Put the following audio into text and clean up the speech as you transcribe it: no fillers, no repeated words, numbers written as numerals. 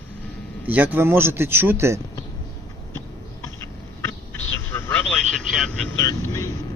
Як ви можете чути, From Revelation chapter 13.